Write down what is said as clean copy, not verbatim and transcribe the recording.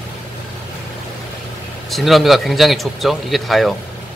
지느러미가 굉장히 좁죠? 이게 다예요.